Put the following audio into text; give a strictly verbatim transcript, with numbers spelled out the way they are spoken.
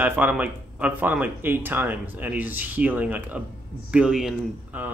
I fought him like I fought him like eight times, and he's just healing like a billion. Um,